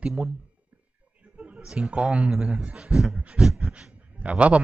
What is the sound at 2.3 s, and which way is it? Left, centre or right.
Speech, centre.